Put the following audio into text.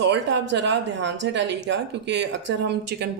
Salt आप ज़रा ध्यान से डालिएगा क्योंकि अक्सर हम चिकन।